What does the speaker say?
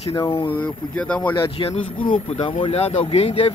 Não, eu podia dar uma olhadinha nos grupos, dar uma olhada, alguém deve